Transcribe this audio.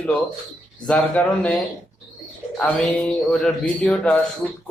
যার কারণে আমি ওটার ভিডিওটা শুট।